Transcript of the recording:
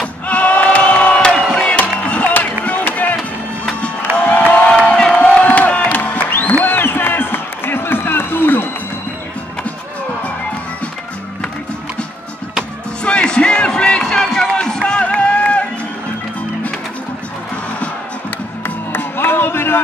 ¡Ay! Primo Crooked. Jueces, esto está duro. Switch heel flip, Gianca González. Vamos a ver.